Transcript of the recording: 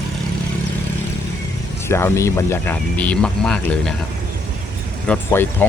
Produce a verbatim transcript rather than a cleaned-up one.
เช้านี้บรรยากาศดีมาก ๆ เลยนะครับ รถไฟท้อง